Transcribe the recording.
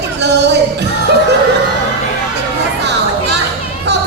ติดเลย ติดแค่เสาอ่ะขอบ